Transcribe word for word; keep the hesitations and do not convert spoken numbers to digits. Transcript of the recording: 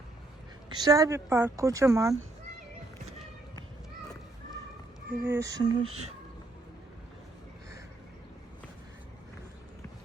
Güzel bir park, kocaman. Görüyorsunuz.